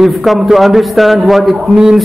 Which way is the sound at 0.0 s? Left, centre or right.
Centre.